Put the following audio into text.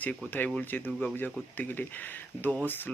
কোথায় বলছে দুর্গাপূজা করতে গেলে 10।